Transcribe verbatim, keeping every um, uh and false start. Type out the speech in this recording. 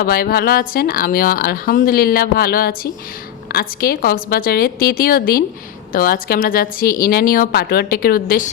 সবাই ভালো আছেন, আমিও আলহামদুলিল্লাহ ভালো আছি। আজকে কক্সবাজারের তৃতীয় দিন, তো আজকে আমরা যাচ্ছি ইনানি ও পাটুয়ারটেকের উদ্দেশ্যে।